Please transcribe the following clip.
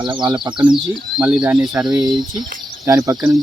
వాళ్ళ పక్క నుంచి మళ్ళీ దాన్ని సర్వే చేయించి దాని పక్క నుంచి.